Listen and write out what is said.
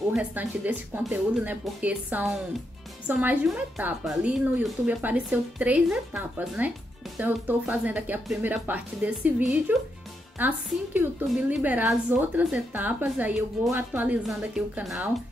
O restante desse conteúdo, né? Porque são mais de uma etapa. Ali no YouTube apareceu 3 etapas, né? Então eu tô fazendo aqui a primeira parte desse vídeo. Assim que o YouTube liberar as outras etapas, aí eu vou atualizando aqui o canal.